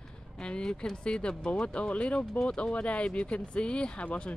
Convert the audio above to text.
And you can see the boat, oh, little boat over there, if you can see. I wasn't.